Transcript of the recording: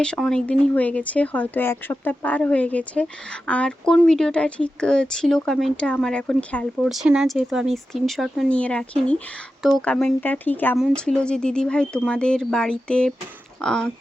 বেশ অনেক দিনই হয়ে গেছে, হয়তো এক সপ্তাহ পার হয়ে গেছে। আর কোন ভিডিওটা ঠিক ছিল কমেন্টটা আমার এখন খেয়াল পড়ছে না, যেহেতু আমি স্ক্রিনশটও নিয়ে রাখিনি। তো কমেন্টটা ঠিক এমন ছিল যে, দিদিভাই তোমাদের বাড়িতে